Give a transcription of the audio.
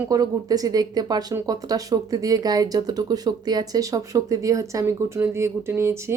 করে ঘুরতেছি, দেখতে পারছেন কতটা শক্তি দিয়ে, গায়ের যতটুকু শক্তি আছে সব শক্তি দিয়ে হচ্ছে আমি ঘুটুনি দিয়ে ঘুটে নিয়েছি।